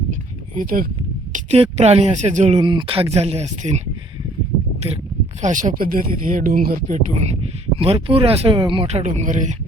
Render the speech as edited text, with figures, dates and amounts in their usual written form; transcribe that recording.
इथं कित्येक प्राणी असे जळून खाक झाले असतील. तर अशा पद्धतीत हे डोंगर पेटून भरपूर असं मोठा डोंगर आहे.